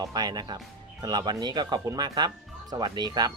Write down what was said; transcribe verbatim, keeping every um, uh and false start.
อไปนะครับสำหรับวันนี้ก็ขอบคุณมากครับ สวัสดีครับ